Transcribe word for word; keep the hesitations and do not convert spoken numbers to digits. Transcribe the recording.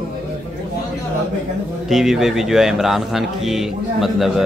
TV पे भी जो है इमरान खान की मतलब।